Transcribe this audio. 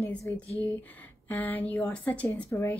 Is with you, and you are such an inspiration.